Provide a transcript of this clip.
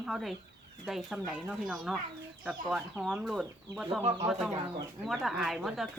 เฮาได้ส่ำใดเนาะพี่น้องเนาะก็กอดหอมโลดบ่ต้องมัวแต่อายมัวแต่